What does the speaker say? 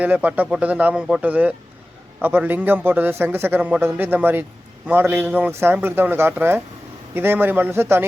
இதில் பட்டை போட்டது, நாமம் போட்டது, அப்புறம் லிங்கம் போட்டது, சங்கு சக்கரம் போட்டதுன்ட்டு இந்த மாதிரி மாடல் இது உங்களுக்கு சாம்பிளுக்கு தான் ஒன்று காட்டுறேன். இதே மாதிரி மாடல்ஸு தனி.